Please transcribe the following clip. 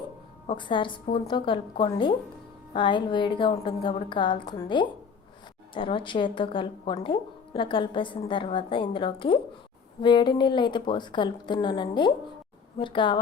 ఒకసారి స్పూన్తో కలుపుకోండి. ఆయిల్ వేడిగా ఉంటుంది కాబట్టి కాలుతుంది. తర్వాత చేతితో కలుపుకోండి. ఇలా కలిపేసిన తర్వాత ఇందులోకి వేడి నీళ్ళు అయితే పోసి కలుపుతున్నానండి. మీరు కావాలి.